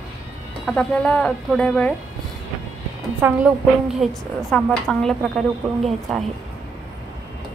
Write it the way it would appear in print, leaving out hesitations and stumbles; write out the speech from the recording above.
आता आपल्याला थोड्या वेळ चांगलं उकळून घ्यायचं, सांबार चांगल्या प्रकारे उकळून घ्यायचा आहे.